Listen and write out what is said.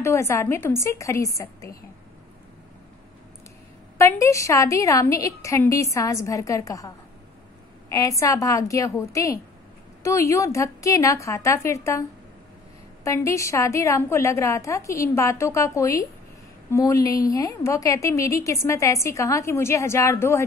2000 में तुमसे खरीद सकते हैं। पंडित शादीराम ने एक ठंडी सांस भरकर कहा, ऐसा भाग्य होते तो यूं धक्के ना खाता फिरता। पंडित शादीराम को लग रहा था कि इन बातों का कोई मोल नहीं है। वह कहते मेरी किस्मत ऐसी कहाँ कि मुझे 1000-2000।